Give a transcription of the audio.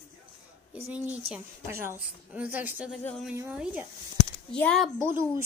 Извините, пожалуйста. Ну так что тогда у меня видео. Я буду.